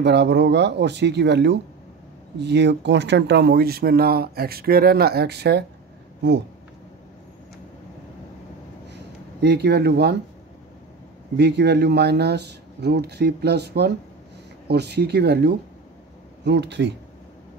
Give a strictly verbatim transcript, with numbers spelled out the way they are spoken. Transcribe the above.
बराबर होगा और सी की वैल्यू ये कांस्टेंट टर्म होगी जिसमें ना एक्स स्क्वायर है ना एक्स है वो। ए की value one, B की value minus root three plus one और सी की value root three.